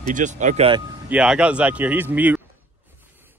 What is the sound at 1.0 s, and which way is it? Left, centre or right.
Speech, centre.